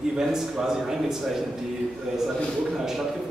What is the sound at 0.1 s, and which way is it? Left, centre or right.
A man's voice, centre.